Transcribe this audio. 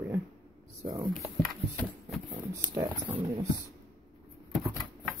You. So, let's see if I can find stats on this.